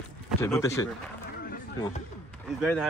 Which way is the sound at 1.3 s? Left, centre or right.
Left.